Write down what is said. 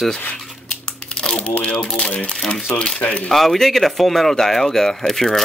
Oh boy, oh boy. I'm so excited. We did get a Full Metal Dialga, if you remember.